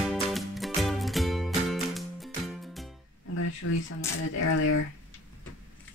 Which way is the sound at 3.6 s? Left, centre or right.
Left.